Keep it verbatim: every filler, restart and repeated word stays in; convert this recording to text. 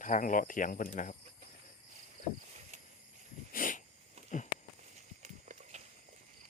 ทางเลาะเถียงเพิ่นนี่นะครับ